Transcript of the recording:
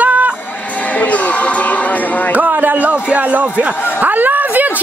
God, I love you, I love you. I love you,